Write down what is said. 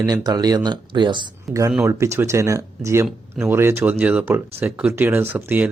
എന്നെ തള്ളിയെന്ന് റിയാസ്. ഗൺ ഒളിപ്പിച്ചു വെച്ചതിന് GM നൂറയെ ചോദ്യം ചെയ്തപ്പോൾ സെക്യൂരിറ്റിയുടെ ശ്രദ്ധയിൽ.